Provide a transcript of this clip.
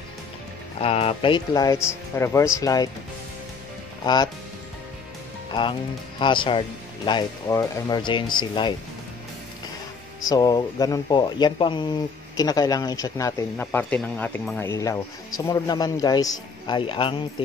Plate lights, reverse light, at ang hazard light or emergency light. So, ganun po. Yan po ang kinakailangan i-check natin na parte ng ating mga ilaw. Sumunod naman guys ay ang